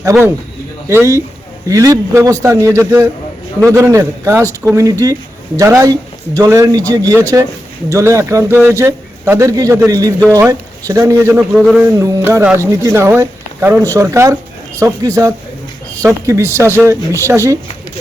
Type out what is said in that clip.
এবং এই রিলিফ ব্যবস্থা নিয়ে যেতে কোনো ধরনের কাস্ট কমিউনিটি যারাই জলের নিচে গিয়েছে, জলে আক্রান্ত হয়েছে, তাদেরকেই যাতে রিলিফ দেওয়া হয়, সেটা নিয়ে যেন কোনো ধরনের নোংরা রাজনীতি না হয়। কারণ সরকার সবকি সাথ সবকি বিশ্বাসে বিশ্বাসী।